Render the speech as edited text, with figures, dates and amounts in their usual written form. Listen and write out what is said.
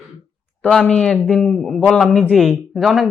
তো আমি একদিন বললাম নিজেই যে অনেক।